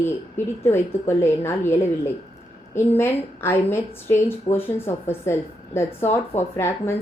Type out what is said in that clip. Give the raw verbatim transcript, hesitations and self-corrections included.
பிடித்து வைத்துக்கொள்ள என்னால் இயலவில்லை. In men I met strange portions of a self that sought for fragments.